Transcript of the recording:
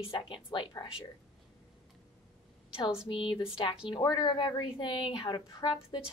Seconds light pressure. Tells me the stacking order of everything, how to prep the